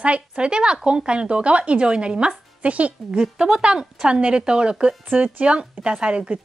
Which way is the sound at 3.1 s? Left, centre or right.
Centre.